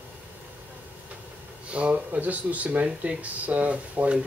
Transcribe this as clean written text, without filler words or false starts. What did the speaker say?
Just do semantics for.